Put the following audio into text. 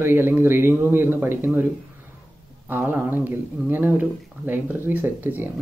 അല്ലെങ്കിൽ റീഡിംഗ് റൂമിൽ ഇരുന്ന് പഠിക്കുന്ന ഒരു ആളാണെങ്കിൽ ഇങ്ങനെ ഒരു ലൈബ്രറി സെറ്റ് ചെയ്യാം.